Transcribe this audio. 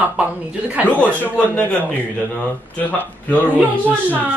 法帮你，就是看。如果去问那个女的呢？就是她，比如如果你是事。